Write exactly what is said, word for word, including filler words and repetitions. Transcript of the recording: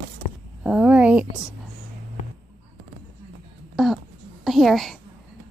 All right. Oh, here.